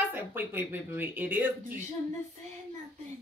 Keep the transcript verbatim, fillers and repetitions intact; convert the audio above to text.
I said, wait, wait, wait, wait, wait. It is. You shouldn't have said nothing.